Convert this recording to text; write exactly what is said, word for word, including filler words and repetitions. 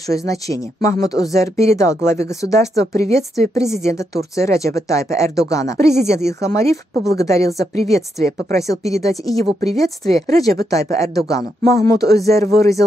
Значение. Махмуд Озер передал главе государства приветствие президента Турции Реджепа Тайипа Эрдогана. Президент Ильхам Алиев поблагодарил за приветствие, попросил передать и его приветствие Реджепу Тайипу Эрдогану. Махмуд Озер выразил